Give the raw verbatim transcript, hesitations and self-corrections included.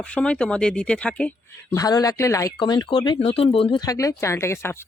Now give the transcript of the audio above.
সবসময় তোমাদের দিতে থাকে। ভালো লাগলে লাইক কমেন্ট করবে, নতুন বন্ধু থাকলে চ্যানেলটাকে সাবস্ক্রাইব।